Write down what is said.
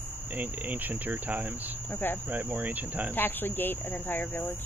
Ancienter times. Okay. Right, more ancient times. To actually gate an entire village.